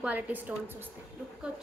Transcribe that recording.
Quality stones వస్తాయి. Look.